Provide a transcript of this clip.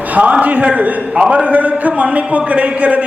ஹாஜிகள் அவர்களுக்கு மன்னிப்பு கிடைக்கிறது.